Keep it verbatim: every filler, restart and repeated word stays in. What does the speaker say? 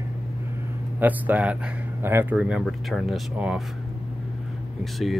That's that. I have to remember to turn this off. You can see.